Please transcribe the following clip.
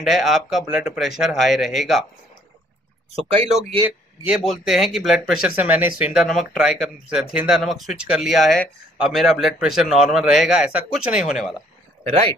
है, आपका blood pressure high रहेगा। सो कई लोग ये बोलते हैं कि ब्लड प्रेशर से मैंने सेंधा नमक सेंधा नमक स्विच कर लिया है, अब मेरा blood pressure normal रहेगा। ऐसा कुछ नहीं होने वाला, राइट।